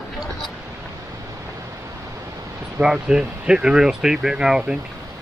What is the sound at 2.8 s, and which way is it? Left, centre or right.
Speech, centre.